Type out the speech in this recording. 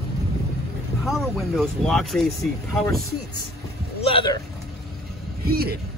Power windows, locks AC, power seats, leather, heated.